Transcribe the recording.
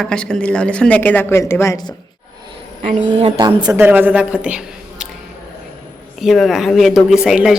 आकाशकंदील लावले, संध्याकाळी दाखवेल ते बाहेरचं. आणि आता आमचा दरवाजा दाखवते. हे बघा, हवी दोघी साईडला.